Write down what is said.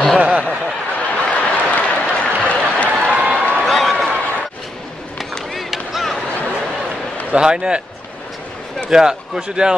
It's a high net. Yeah, push it down.